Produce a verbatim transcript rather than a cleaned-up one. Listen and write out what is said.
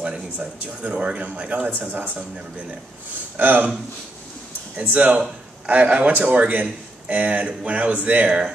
And he's like, do you want to go to Oregon? I'm like, oh, that sounds awesome. I've never been there. Um, and so I, I went to Oregon, and when I was there,